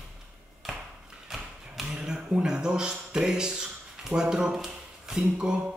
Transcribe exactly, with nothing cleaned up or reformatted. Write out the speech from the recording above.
La negra, una, dos, tres, cuatro, cinco.